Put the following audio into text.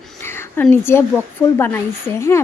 নিজে বকফুল বানাইছে, হ্যাঁ।